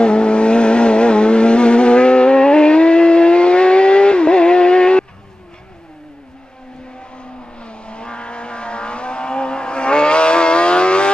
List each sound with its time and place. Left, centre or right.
0.0 s vehicle: left
7.6 s vehicle: left